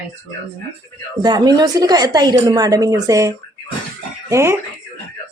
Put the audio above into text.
ഇതാ മിന്നൂസിന് തൈരൊന്നും വേണ്ട മിന്നൂസേ. ഏ?